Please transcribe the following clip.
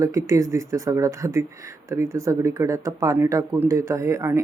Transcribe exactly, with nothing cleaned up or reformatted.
की तेच दिसते सगळ्यात आधी. तर इथे सगळीकडे आता पाणी टाकून देत आहे आणि.